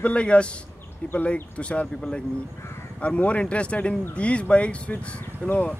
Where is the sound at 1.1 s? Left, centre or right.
Left.